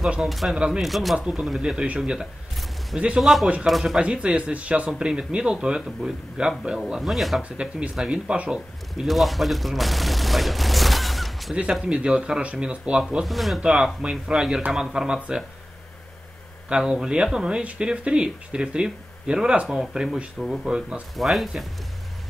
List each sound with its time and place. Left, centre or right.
0.2 s speech: centre
4.0 s speech: centre
7.9 s speech: centre
11.8 s speech: centre
13.2 s speech: centre
16.6 s speech: centre